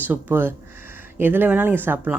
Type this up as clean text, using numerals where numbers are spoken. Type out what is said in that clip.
Soup, எதில் வேணாலும் நீங்கள் சாப்பிட்லாம்.